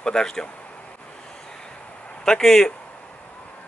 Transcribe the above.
Подождем. Так и.